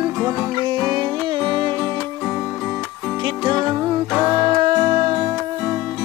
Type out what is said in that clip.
คนนี้ คิดถึงเธอ